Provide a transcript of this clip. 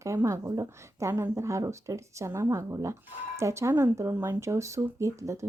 काय मागवलं. त्यानंतर हा रोस्टेड चना मागवला. त्याच्यानंतरून मंचाव सूप घेतलं.